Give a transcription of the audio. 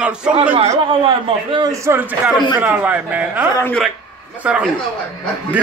Sonn nañ. Waay waxal waay moom dañoo sonn ci quart de finale waay mais ah. Sarax ñu rek, sarax ñu.